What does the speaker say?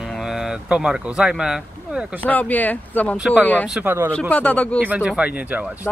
Tą marką zajmę. No jakoś zrobię, tak zamontuję. Przypadła do gustu i będzie fajnie działać.